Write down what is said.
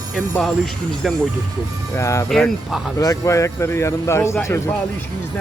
En pahalı içkinizden koydurttum. Ya bırak, En pahalısı. Bırak bu ayakları yanımda açtı Tolga, en çocuk. pahalı içkinizden.